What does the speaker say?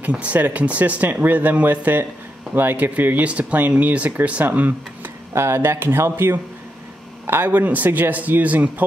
You can set a consistent rhythm with it, like if you're used to playing music or something, that can help you. I wouldn't suggest using